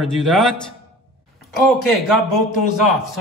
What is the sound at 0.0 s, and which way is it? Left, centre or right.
A man's voice, centre.